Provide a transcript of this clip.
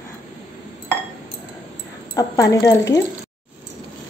अब पानी डाल के।